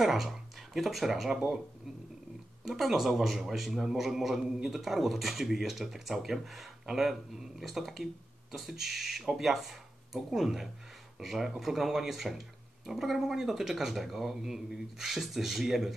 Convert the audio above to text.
Przeraża. Mnie to przeraża, bo na pewno zauważyłeś, no może nie dotarło to do ciebie jeszcze tak całkiem, ale jest to taki dosyć objaw ogólny, że oprogramowanie jest wszędzie. Oprogramowanie dotyczy każdego. Wszyscy żyjemy.